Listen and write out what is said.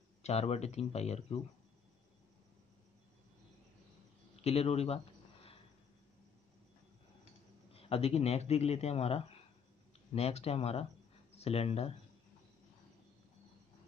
4/3 pi are cube. Clear हो रही बात। अब देखिए नेक्स्ट देख लेते हैं, हमारा नेक्स्ट है हमारा सिलेंडर।